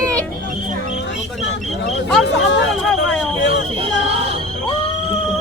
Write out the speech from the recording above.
박수 한 번만 하고 가요.